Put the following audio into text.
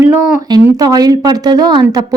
ఎంత ఆయిల్ పడుతుందో అంత.